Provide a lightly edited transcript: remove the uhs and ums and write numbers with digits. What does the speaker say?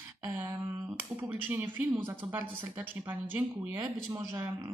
Upublicznienie filmu, za co bardzo serdecznie Pani dziękuję. Być może